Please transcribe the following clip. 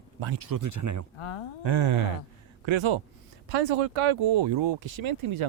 많이 줄어들잖아요. 아. 네. 그래서 판석을 깔고 이렇게 시멘트 미장.